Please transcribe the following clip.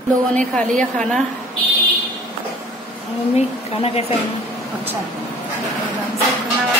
लोगों ने खा लिया खाना। मम्मी खाना कैसा है? अच्छा। और हम सब खाना।